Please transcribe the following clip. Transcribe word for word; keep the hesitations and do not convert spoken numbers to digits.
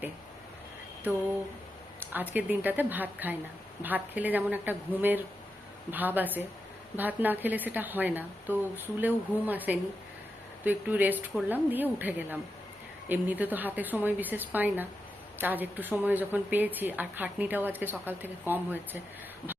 তো আজকের দিনটাতে ভাত খাই না। ভাত খেলে যেমন একটা ঘুমের ভাব আসে, ভাত না খেলে সেটা হয় না। তো শুলেও ঘুম আসেনি, তো একটু রেস্ট করলাম, দিয়ে উঠে গেলাম। এমনিতে তো হাতে সময় বিশেষ পাই না, তা আজ একটু সময় যখন পেয়েছি, আর খাটনিটাও আজকে সকাল থেকে কম হয়েছে।